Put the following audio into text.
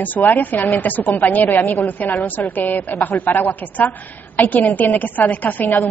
En su área, finalmente su compañero y amigo Luciano Alonso el que bajo el paraguas que está. Hay quien entiende que está descafeinado.